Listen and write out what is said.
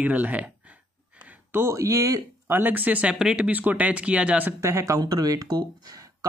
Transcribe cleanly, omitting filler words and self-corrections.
है। तो ये अलग से सेपरेट भी इसको अटैच किया जा सकता है काउंटर वेट को।